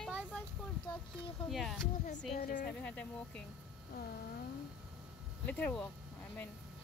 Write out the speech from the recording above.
Bye bye, poor ducky. Hope you feel better. See, She's having a hard time walking. Let her walk. I mean,